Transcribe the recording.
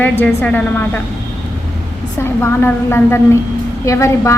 చేశాడనమాట వానరులందరినీ. ఎవరి.